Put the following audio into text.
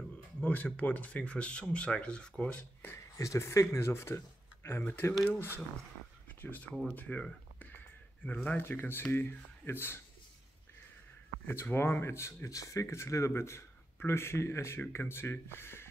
Most important thing for some cyclists, of course, is the thickness of the material. So just hold it here in the light, you can see it's warm, it's thick, it's a little bit plushy, as you can see.